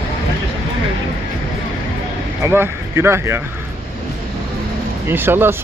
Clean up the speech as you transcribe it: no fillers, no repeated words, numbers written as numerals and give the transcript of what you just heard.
Ama günah ya. İnşallah.